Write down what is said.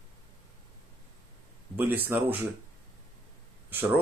Были снаружи широкие.